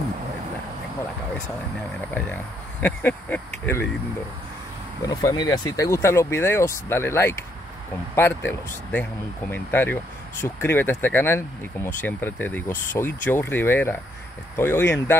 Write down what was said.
¿Verdad? Tengo la cabeza de mira para allá. Qué lindo. Bueno, familia, si te gustan los videos, dale like, compártelos, déjame un comentario, suscríbete a este canal y como siempre te digo, soy Joe Rivera. Estoy hoy en Dallas.